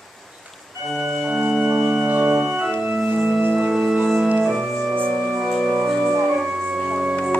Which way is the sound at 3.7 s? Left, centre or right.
Centre.